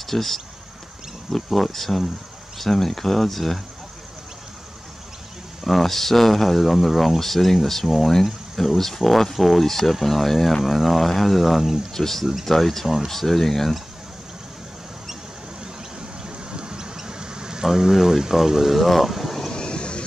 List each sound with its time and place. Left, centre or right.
0.0 s speech: centre
5.6 s speech: centre
11.9 s speech: centre
12.8 s speech: centre
13.1 s speech: centre
16.3 s a sound: right
17.7 s speech: centre
19.5 s vehicle: left